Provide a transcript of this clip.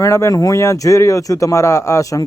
પ્રવીણાબેન, હું અહીંયા જોઈ રહ્યો છું તમારા આ.